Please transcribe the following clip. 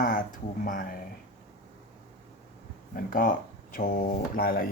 To my มันก็โชว์รายละเอียด